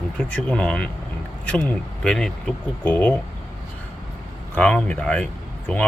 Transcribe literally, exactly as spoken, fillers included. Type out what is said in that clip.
봉투치고는 엄청 밴이 두껍고 강합니다. 종합.